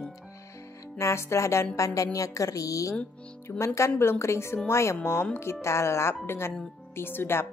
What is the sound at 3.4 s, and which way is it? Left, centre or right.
A woman's voice, left.